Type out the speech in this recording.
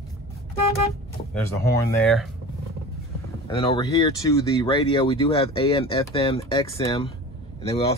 There's the horn there. And then over here to the radio, we do have AM, FM, XM, and then we also